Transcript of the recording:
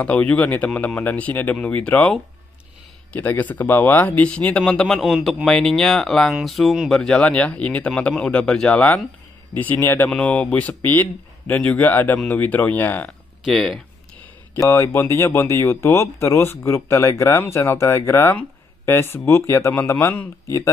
Tahu juga nih teman-teman. Dan di sini ada menu withdraw. Kita geser ke bawah. Di sini teman-teman untuk miningnya langsung berjalan ya. Ini teman-teman udah berjalan. Di sini ada menu buy speed dan juga ada menu withdraw-nya. Oke. Bounty-nya bounty YouTube, terus grup Telegram, channel Telegram, Facebook ya teman-teman. Kita